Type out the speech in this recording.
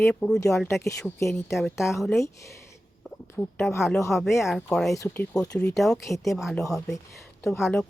পুরো জলটাকে শুকিয়ে নিতে হবে, তাহলেই পুরটা ভালো হবে আর কড়াইশুঁটির কচুরিটাও খেতে ভালো হবে। তো ভালো।